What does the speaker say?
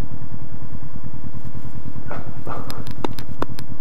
(no speech)